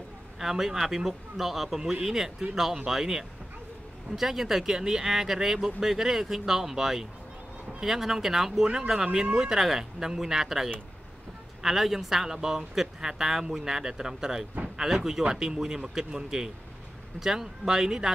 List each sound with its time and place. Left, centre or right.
0.4 s speech: centre